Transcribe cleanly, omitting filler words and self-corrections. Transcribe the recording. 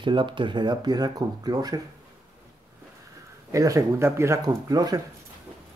Esta es la tercera pieza con closet. Es la segunda pieza con closet.